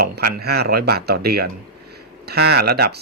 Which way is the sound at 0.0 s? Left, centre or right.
Right.